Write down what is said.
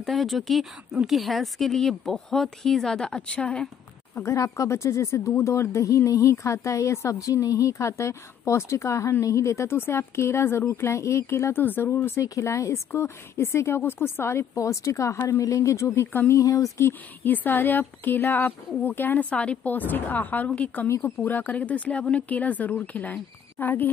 है जो कि उनकी हेल्थ के लिए बहुत ही ज़्यादा अच्छा है। अगर आपका बच्चा जैसे दूध और दही नहीं खाता है या सब्जी नहीं खाता है, पौष्टिक आहार नहीं लेता, तो उसे आप केला ज़रूर खिलाएं। एक केला तो ज़रूर उसे खिलाएं। इससे क्या होगा, उसको सारे पौष्टिक आहार मिलेंगे, जो भी कमी है उसकी, ये सारे आप केला आप वो क्या है ना सारे पौष्टिक आहारों की कमी को पूरा करेगा, तो इसलिए आप उन्हें केला ज़रूर खिलाएं। आगे।